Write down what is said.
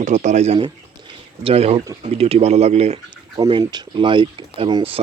তারাই জানে। যাই হোক, ভিডিওটি ভালো লাগলে কমেন্ট, লাইক এবং।